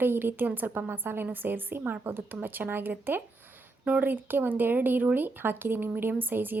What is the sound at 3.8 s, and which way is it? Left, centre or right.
A woman's voice, right.